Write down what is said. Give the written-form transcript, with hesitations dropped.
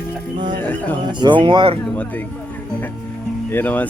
Long wire. Dumating. Yan naman.